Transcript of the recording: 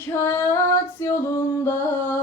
Hayat yolunda.